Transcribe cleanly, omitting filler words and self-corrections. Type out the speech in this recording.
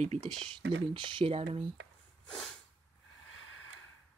Beat the living shit out of me.